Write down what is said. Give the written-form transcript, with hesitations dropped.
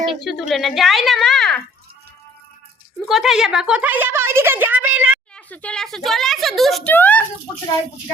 কিছু তুলে না যায় না মা। তুমি কোথায় যাবা, কোথায় যাবা? ওইদিকে যাবে না। চলে আসো, চলে আসো, চলে আসো দুষ্টু।